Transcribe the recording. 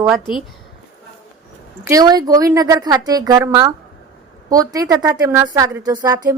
હોવાથી તેઓએ ગોવિંદનગર ખાતે ઘરમાં પોતે તથા તેમના સાગરીતો સાથે.